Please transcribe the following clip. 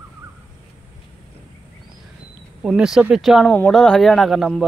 1995 model, Haryana का number.